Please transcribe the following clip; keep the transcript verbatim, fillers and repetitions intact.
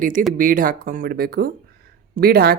ರೀತಿ bead ಹಾಕ್ಕೊಂಡ್ಬಿಡ್ಬೇಕು. Bead ಹಾಕಿ.